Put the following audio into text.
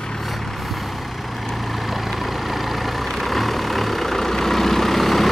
(no speech)